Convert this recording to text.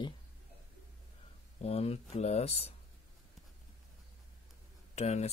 1 plus tan.